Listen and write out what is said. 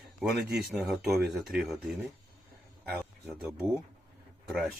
Вони дійсно готові за 3 години, а за добу краще.